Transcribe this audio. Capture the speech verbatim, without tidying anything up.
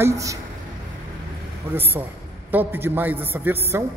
Olha só, top demais essa versão.